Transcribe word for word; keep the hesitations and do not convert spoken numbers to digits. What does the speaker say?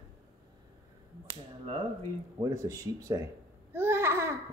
Say I love you. What does a sheep say?